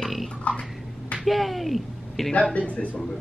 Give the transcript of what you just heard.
Yay! Feeling I've been to this one before.